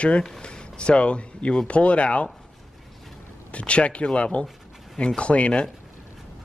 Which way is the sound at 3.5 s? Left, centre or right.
Left.